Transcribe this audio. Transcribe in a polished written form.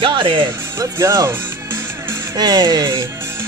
Got it! Let's go! Hey!